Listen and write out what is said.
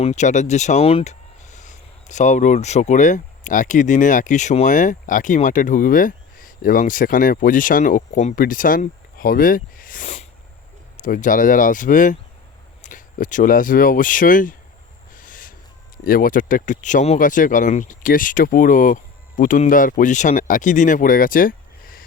Chatterjee sound সব road show করে একই দিনে একই সময়ে একই মাঠে ঢুকবে এবং সেখানে পজিশান ও কম্পিটিশান হবে। তো যারা যারা আসবে তো চলে আসবে অবশ্যই। এবছরটা একটু চমক আছে, কারণ কেষ্টপুর ও পুতুন্দার পজিশান একই দিনে পড়ে গেছে।